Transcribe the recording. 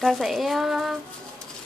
Ta sẽ.